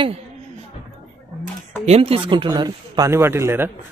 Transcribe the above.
ఏం తీసుకుంటున్నారు? పానీ బాటిల్ లేరా?